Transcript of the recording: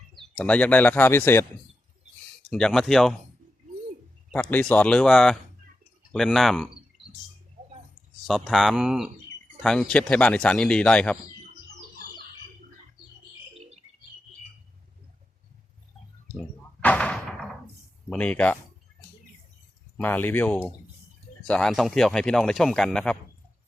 แต่ถ้าอยากได้ราคาพิเศษ อยากมาเที่ยว พักรีสอร์ทหรือว่าเล่นน้ำสอบถามทางเชฟไทยบ้านอีสานอินดีได้ครับ มื้อนี้ก็มารีวิวสถานท่องเที่ยวให้พี่น้องได้ชมกันนะครับ